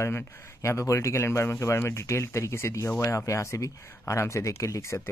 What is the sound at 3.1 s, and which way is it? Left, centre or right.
Speech, left.